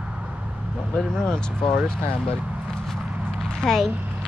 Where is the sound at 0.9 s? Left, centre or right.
Centre.